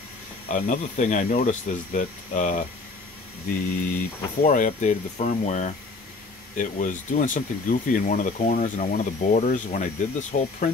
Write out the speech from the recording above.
Another thing I noticed is that before I updated the firmware, it was doing something goofy in one of the corners and on one of the borders when I did this whole print.